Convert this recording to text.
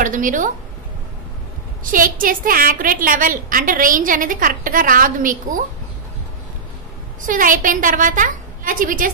మీరు షేక్ చేస్తే accurate level అంటే రేంజ్ అనేది కరెక్ట్గా రాదు మీకు. సో ఇది అయిపోయిన తర్వాత ఇలా చూపించేస్తే.